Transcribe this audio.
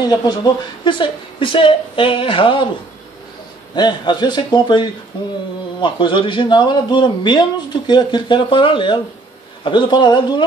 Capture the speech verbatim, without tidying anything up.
Já funcionou. Isso é, isso é, é raro, né? Às vezes você compra aí um, uma coisa original, ela dura menos do que aquilo que era paralelo. Às vezes o paralelo dura